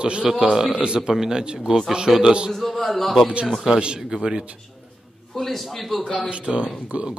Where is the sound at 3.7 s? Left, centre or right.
Centre.